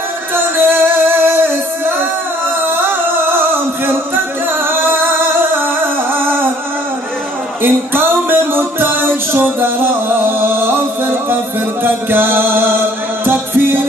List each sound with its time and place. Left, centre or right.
0.3 s music: right
2.6 s singing: right
6.1 s music: right
7.6 s music: right
11.8 s music: right